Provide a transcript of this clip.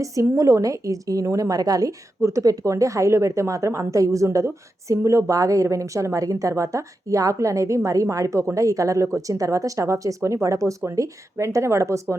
సిమ్ములోనే ఈ నూనె మరగాలి, గుర్తుపెట్టుకోండి. హైలో పెడితే మాత్రం అంత యూజ్ ఉండదు. సిమ్ములో బాగా 20 నిమిషాలు మరిగిన తర్వాత ఈ ఆకులు అనేవి మరీ మాడిపోకుండా ఈ కలర్లోకి వచ్చిన తర్వాత స్టవ్ ఆఫ్ చేసుకొని వడపోసుకోండి. వెంటనే వడపోసుకోండి.